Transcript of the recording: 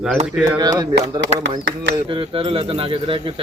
రాజకీయాల్లో మీ అందరూ కూడా మంచిగా తిరుగుతారు, లేకపోతే నాకు వ్యతిరేకంగా.